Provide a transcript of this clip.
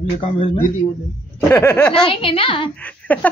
ये काम है ना। दीदी वो बनाएंगे ना।